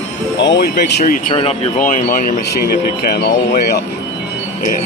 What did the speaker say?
Always make sure you turn up your volume on your machine if you can, all the way up. It